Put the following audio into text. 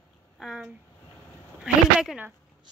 He's big enough.